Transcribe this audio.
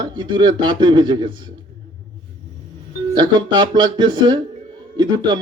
ইঁদুরের দাঁতে বেজে গেছে। এখন তাপ লাগতেছে, ইঁদুরটা।